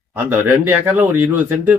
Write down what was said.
அந்த 2 ஏக்கர்ல ஒரு 20 சென்ட்.